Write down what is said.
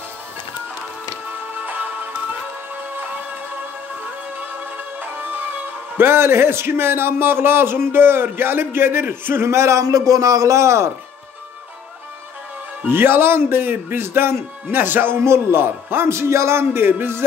Bəli, heç kimə inanmaq lazımdır. Gəlib gedir sülh məramlı qonaqlar. Yalan deyib bizdən nəsə umurlar. Hamısı yalan deyib. Bizdə.